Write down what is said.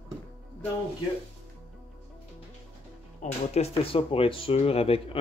Donc, on va tester ça pour être sûr avec